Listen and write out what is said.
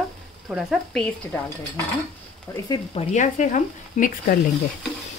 थोड़ा सा पेस्ट डाल रही हूँ और इसे बढ़िया से हम मिक्स कर लेंगे।